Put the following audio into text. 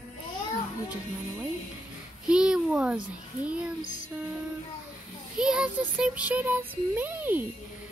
Oh, he just ran away. He was handsome. He has the same shirt as me.